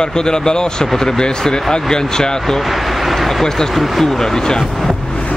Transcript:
Parco della Balossa potrebbe essere agganciato a questa struttura, diciamo.